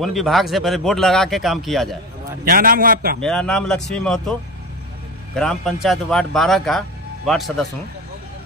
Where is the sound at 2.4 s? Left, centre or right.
Right.